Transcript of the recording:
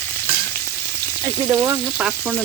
দিয়ে দেবো পাঁচফোড়ন।